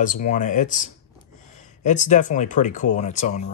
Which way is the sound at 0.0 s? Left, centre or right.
Centre.